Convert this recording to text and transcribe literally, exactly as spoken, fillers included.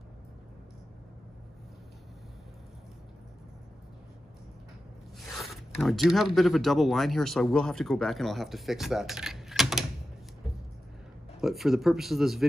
Now I do have a bit of a double line here, so I will have to go back and I'll have to fix that. But for the purpose of this video,